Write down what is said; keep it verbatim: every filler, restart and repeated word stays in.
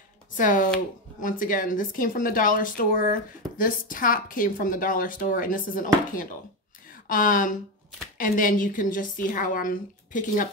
So once again, this came from the dollar store. This top came from the dollar store, and this is an old candle. Um, and then you can just see how I'm picking up.